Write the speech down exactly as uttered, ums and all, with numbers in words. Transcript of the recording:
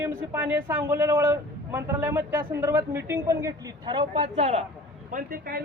M C पाणी सांगोल्याला वळ मंत्रालयामध्ये त्या संदर्भात मिटिंग पण घेतली, ठराव पास झाला, पण ते काय.